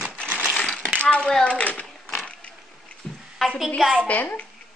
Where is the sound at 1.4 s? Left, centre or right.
Left.